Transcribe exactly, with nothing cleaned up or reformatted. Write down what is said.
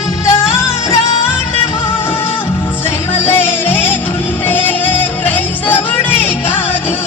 ఆరాటము. శ్రమలే లేకుంటే క్రైస్తవుడే కాదు.